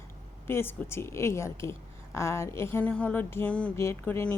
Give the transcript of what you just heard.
পেঁয়াজ কুচি, এই আর কি। আর এখানে হলো ডিম গ্রেট করে।